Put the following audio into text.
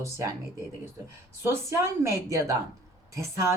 Sosyal medyayı da gösteriyor. Sosyal medyadan tesadüf.